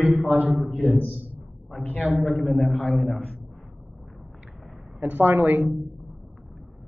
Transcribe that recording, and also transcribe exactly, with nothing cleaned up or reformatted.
Project for kids. I can't recommend that highly enough. And finally,